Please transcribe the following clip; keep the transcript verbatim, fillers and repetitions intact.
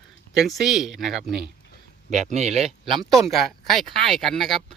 จังซี่นะครับนี่ แบบนี้เลยลำต้นก็คล้ายๆกันนะครับ